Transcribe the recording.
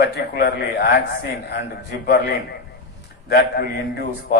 Particularly auxin and gibberellin, that will induce